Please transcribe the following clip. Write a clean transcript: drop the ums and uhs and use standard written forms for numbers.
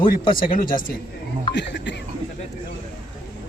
120 second ಜಾಸ್ತಿ.